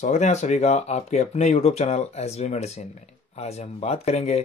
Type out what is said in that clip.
स्वागत है आप सभी का आपके अपने YouTube channel SB medicine में। आज हम बात करेंगे।